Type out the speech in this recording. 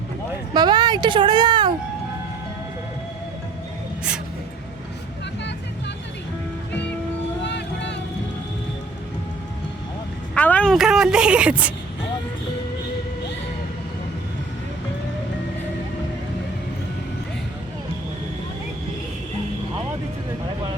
বাবা একটু সরে যাও। আবার মুখের মধ্যেই গেছে।